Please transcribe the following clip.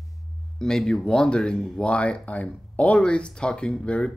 Maybe wondering why I'm always talking very